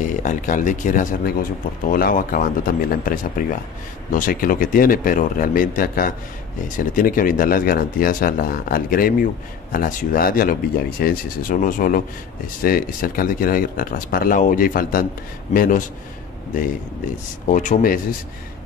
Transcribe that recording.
Alcalde quiere hacer negocio por todo lado, acabando también la empresa privada. No sé qué es lo que tiene, pero realmente acá se le tiene que brindar las garantías al gremio, a la ciudad y a los villavicenses. Eso no solo este alcalde quiere raspar la olla y faltan menos de 8 meses.